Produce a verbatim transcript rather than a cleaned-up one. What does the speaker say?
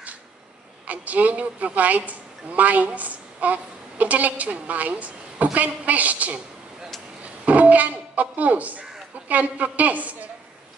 And J N U provides minds of intellectual minds who can question, who can oppose, who can protest.